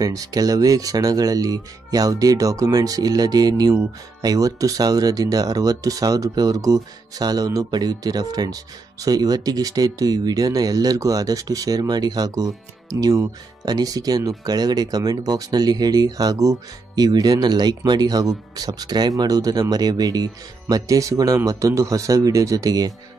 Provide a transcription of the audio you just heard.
Friends, ಕೆಲವೇ ಕ್ಷಣಗಳಲ್ಲಿ ಯಾವುದೇ ಡಾಕ್ಯುಮೆಂಟ್ಸ್ ಇಲ್ಲದೆ ನೀವು 50,000ದಿಂದ 60,000 ರೂಪಾಯಿವರೆಗೂ ಸಾಲವನ್ನು ಪಡೆಯುತ್ತೀರಾ ಫ್ರೆಂಡ್ಸ್. ಸೊ ಇವತ್ತಿಗಿಷ್ಟೇ ಇತ್ತು. ಈ ವಿಡಿಯೋನ ಎಲ್ಲರಿಗೂ ಆದಷ್ಟು ಶೇರ್ ಮಾಡಿ ಹಾಗೂ ನೀವು ಅನಿಸಿಕೆಯನ್ನು ಕೆಳಗಡೆ ಕಮೆಂಟ್ ಬಾಕ್ಸ್ನಲ್ಲಿ ಹೇಳಿ ಹಾಗೂ ಈ ವಿಡಿಯೋನ ಲೈಕ್ ಮಾಡಿ ಹಾಗೂ ಸಬ್ಸ್ಕ್ರೈಬ್ ಮಾಡುವುದನ್ನು ಮರೆಯಬೇಡಿ. ಮತ್ತೆ ಸಿಗೋಣ ಮತ್ತೊಂದು ಹೊಸ ವಿಡಿಯೋ ಜೊತೆಗೆ.